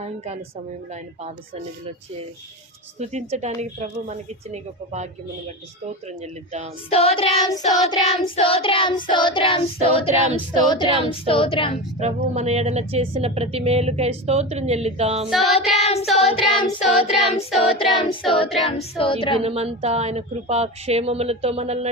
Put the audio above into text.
సాయంకాల సమయంలో ఆయన పాద సన్నిధిలో చేరి స్తుతించటానికి ప్రభు మనకిచ్చిన ఈ గొప్ప భాగ్యమును బట్టి స్తోత్రం చెల్లిద్దాం. స్తోత్రం, స్తోత్రం, స్తోత్రం, స్తోత్రం, స్తోత్రం, స్తోత్రం, స్తోత్రం. ప్రభు మన ఎడల చేసిన ప్రతి మేలుకై స్తోత్రం చెల్లిద్దాం. స్తోత్రం, స్తోత్రం, స్తోత్రం, స్తోత్రం, స్తోత్రం, ఈ స్తోత్రం. దినమంతా ఆయన కృపా క్షేమములతో మనల్ని.